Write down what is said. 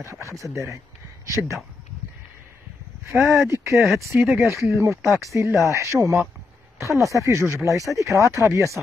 5 دراهم شدها. فديك هاد السيدة قالت لمول الطاكسي لا حشومه تخلصها في جوج بلايص، هذيك راه ترابيه.